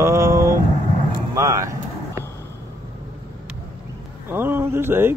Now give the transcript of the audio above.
Oh my. Oh, there's egg.